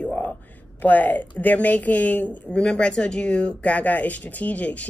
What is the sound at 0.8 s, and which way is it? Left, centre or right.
Speech, left.